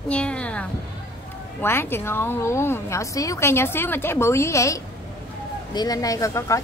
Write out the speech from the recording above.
Nha. Quá trời ngon luôn, nhỏ xíu, cây nhỏ xíu mà trái bự dữ vậy. Đi lên đây coi có.